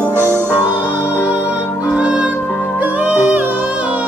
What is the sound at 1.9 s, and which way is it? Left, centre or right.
Music, right.